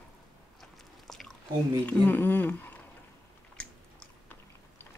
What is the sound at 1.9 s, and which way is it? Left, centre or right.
Speech, left.